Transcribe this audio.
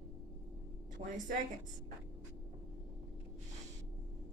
20 seconds.